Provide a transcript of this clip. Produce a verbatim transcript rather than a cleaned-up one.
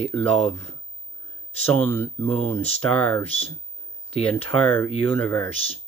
Love, sun, moon, stars, the entire universe.